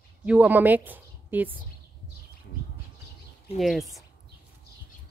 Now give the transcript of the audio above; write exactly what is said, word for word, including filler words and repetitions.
You เอามา make this. Yes.